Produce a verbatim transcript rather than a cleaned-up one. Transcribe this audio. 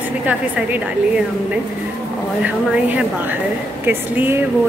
भी काफ़ी सारी डाली है हमने और हम आए हैं बाहर, किस लिए वो।